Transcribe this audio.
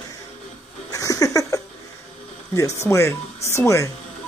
Yeah, sway, sway.